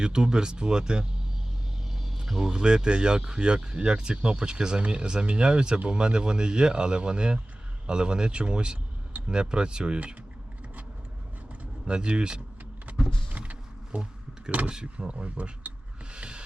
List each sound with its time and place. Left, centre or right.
0.0 s speech: right
2.4 s speech: centre
11.9 s speech: right
13.3 s vehicle: right
14.7 s speech: right
16.1 s a sound: right